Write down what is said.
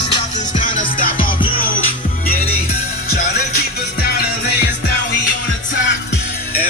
Nothing's gonna stop our groove. Yeah, they try to keep us down and lay us down. We on the top.